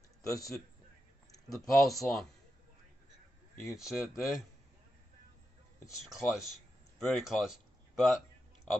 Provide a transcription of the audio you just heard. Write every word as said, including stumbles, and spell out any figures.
That's it. The pulse line. You can see it there. It's close, very close. But I